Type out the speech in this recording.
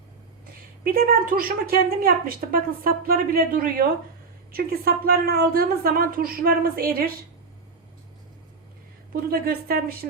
Bir de ben turşumu kendim yapmıştım. Bakın sapları bile duruyor. Çünkü saplarını aldığımız zaman turşularımız erir. Bunu da göstermiştim.